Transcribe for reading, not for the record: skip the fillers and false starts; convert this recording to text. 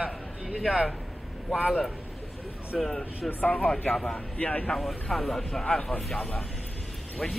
第一下刮了，是3号甲板，第二下我看了是2号甲板，我一。